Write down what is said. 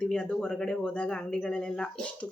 ಅದು ಹೊರಗಡೆ ಹೋದಾಗ ಅಂಗಡಿಗಳಲ್ಲೆಲ್ಲ ಇಷ್ಟು.